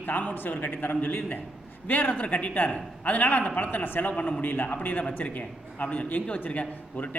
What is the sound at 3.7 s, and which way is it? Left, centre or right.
A man's voice, left.